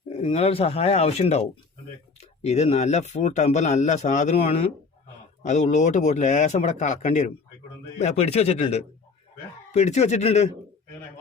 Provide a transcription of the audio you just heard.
നിങ്ങളൊരു സഹായം ആവശ്യമുണ്ടാവും. ഇത് നല്ല ഫുൾ ടെമ്പർ, നല്ല സാധനമാണ്. അത് ഉള്ളോട്ട് പോയിട്ട് ലേശം ഇവിടെ കളക്കേണ്ടി വരും. പിടിച്ചു വെച്ചിട്ടുണ്ട്, പിടിച്ചു വെച്ചിട്ടുണ്ട്.